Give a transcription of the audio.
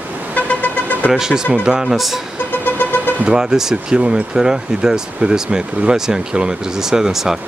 Prešli smo danas 20 km i 950 metara, 21 km za 7 sati.